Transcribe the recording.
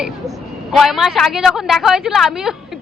কয় মাস আগে যখন দেখা হয়েছিল আমি।